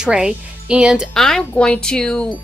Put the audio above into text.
Tray, and I'm going to